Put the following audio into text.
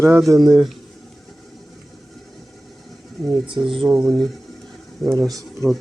Зсередини. Ні, це ззовні. Зараз.